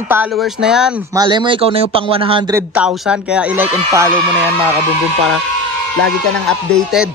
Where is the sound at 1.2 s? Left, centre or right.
Centre.